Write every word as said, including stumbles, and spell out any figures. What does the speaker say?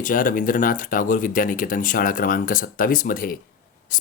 च्या रवींद्रनाथ टागोर विद्यानिकेतन शाळा क्रमांक सत्तावीसमध्ये.